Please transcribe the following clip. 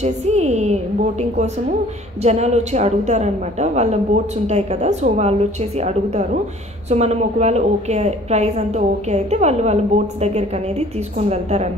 వచ్చేసి బోటింగ్ కోసము జనాలు వచ్చి అడుగుతారనమాట. వాళ్ళ బోట్స్ ఉంటాయి కదా, సో వాళ్ళు వచ్చేసి అడుగుతారు. సో మనం ఒకవేళ ఓకే, ప్రైస్ అంతా ఓకే అయితే వాళ్ళు వాళ్ళ బోట్స్ దగ్గరికి అనేది తీసుకొని వెళ్తారనమాట.